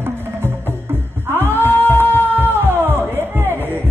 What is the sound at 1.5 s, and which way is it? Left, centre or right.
Music, right.